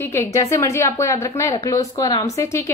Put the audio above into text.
ठीक है, जैसे मर्जी आपको याद रखना है रख लो उसको आराम से, ठीक है।